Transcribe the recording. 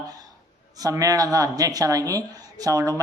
ಸಮ್ಮೇಳನದ ಅಧ್ಯಕ್ಷರಾಗಿ 1900.